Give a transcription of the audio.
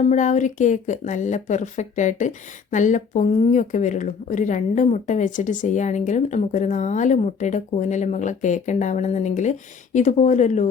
നമ്മുടെ ആ ഒരു കേക്ക് നല്ല പെർഫെക്റ്റായിട്ട് നല്ല പൊങ്ങിയൊക്കെ വരുള്ളൂ. ഒരു 2 മുട്ട വെച്ചിട്ട് ചെയ്യുകയാണെങ്കിലും നമുക്കൊരു 4 മുട്ടയുടെ കൂനൽ മകളെ കേക്ക് ഉണ്ടാവണമെന്നുണ്ടെങ്കിൽ ഇതുപോലൊരു.